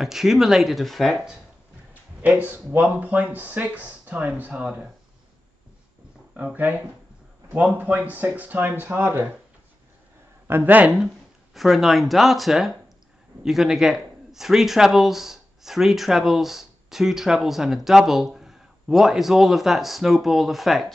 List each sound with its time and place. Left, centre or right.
0.0 s speech: centre
2.2 s speech: right
6.3 s speech: right
10.5 s speech: right
11.5 s speech: centre